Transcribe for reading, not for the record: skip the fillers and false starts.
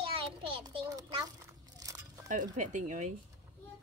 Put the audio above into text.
ឲ្យភ័ក្រទិញដុក ឲ្យភ័ក្រទិញអុយ។